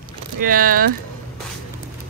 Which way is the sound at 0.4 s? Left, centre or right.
Right.